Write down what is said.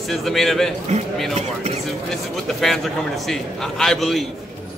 This is the main event, me and Omar. This is what the fans are coming to see, I believe.